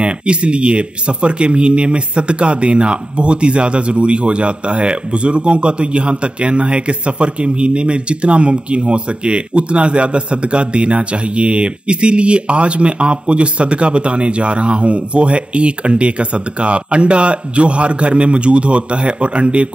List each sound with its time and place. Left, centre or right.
0.0 s speech: right